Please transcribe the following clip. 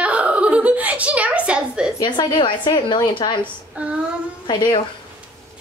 No, she never says this. Yes, I do. I say it a million times. I do.